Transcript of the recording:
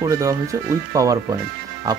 করে দেওয়া হয়েছে with power point.